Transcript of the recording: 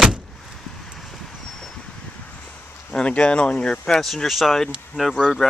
And again, on your passenger side, no road